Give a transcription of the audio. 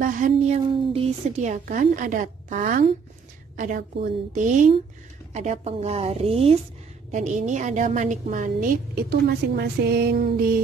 Bahan yang disediakan ada tang, ada gunting, ada penggaris, dan ini ada manik-manik. Itu masing-masing di